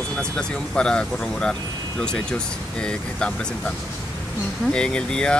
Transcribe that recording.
Una citación para corroborar los hechos que están presentando. En el día